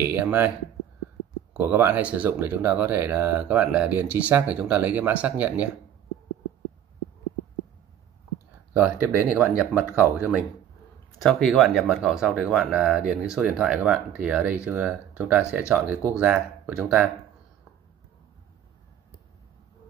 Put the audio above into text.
Email của các bạn hay sử dụng để chúng ta có thể là các bạn điền chính xác để chúng ta lấy cái mã xác nhận nhé. Rồi tiếp đến thì các bạn nhập mật khẩu cho mình. Sau khi các bạn nhập mật khẩu xong thì các bạn điền cái số điện thoại của các bạn. Thì ở đây chúng ta sẽ chọn cái quốc gia của chúng ta.